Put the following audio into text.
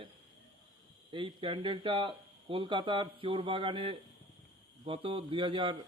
এই প্যান্ডেলটা কলকাতার চোরবাগানে গত 2000।